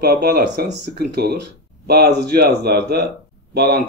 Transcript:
Bağlarsanız sıkıntı olur. Bazı cihazlarda bağlantı